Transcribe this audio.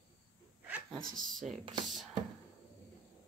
That's a 6.